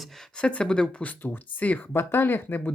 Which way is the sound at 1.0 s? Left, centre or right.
Left.